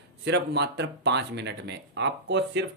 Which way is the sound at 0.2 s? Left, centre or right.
Right.